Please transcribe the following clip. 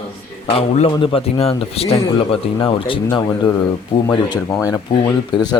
உள்ளே வந்து பார்த்திங்கன்னா அந்த ஃபிஷ் டேங்க்குள்ளே பார்த்தீங்கன்னா ஒரு சின்ன வந்து ஒரு பூ மாதிரி வச்சுருக்கோம். ஏன்னா பூ வந்து பெருசாக.